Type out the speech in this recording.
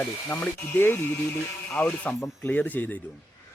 നമ്മൾ ഇതേ രീതിയിൽ ആ ഒരു സംഭവം ക്ലിയർ ചെയ്ത് തരും.